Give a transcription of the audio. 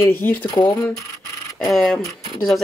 Hier te komen. Dus dat is